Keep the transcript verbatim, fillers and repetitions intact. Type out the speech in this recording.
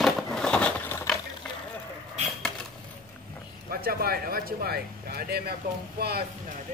Baca baik, baca baik. Ada yang kompas, nah.